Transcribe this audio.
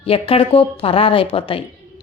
ఎక్కడికో పరారైపోతాయి.